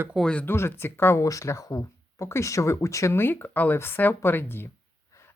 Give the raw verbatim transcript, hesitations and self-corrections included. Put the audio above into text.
Якогось дуже цікавого шляху. Поки що ви ученик, але все впереді.